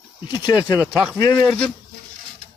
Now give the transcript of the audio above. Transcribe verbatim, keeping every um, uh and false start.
İki çerçeve takviye verdim.